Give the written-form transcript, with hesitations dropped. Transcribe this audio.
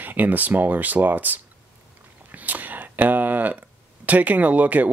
in the smaller slots. Taking a look at